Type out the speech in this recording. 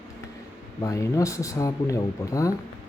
마이너스 4분의 5보다.